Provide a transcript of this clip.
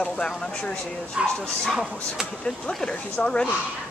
Settle down. I'm sure she is. She's just so sweet. Look at her. She's already.